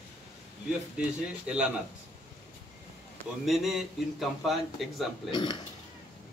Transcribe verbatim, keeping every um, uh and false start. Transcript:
L'U F D G et l'ANAT ont mené une campagne exemplaire.